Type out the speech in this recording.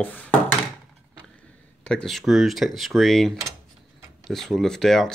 Take the screws, take the screen. This will lift out.